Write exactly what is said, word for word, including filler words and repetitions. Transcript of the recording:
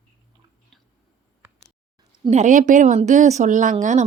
நிறைய பேர் வந்து சொல்லாங்க.